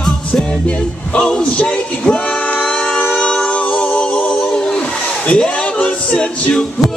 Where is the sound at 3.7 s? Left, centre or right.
Left.